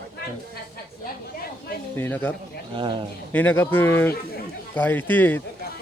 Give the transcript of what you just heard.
นี่นะครับ นี่นะครับคือไก่ที่